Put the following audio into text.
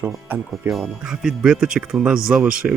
Енколпіону. А відбиточок то у нас залишився.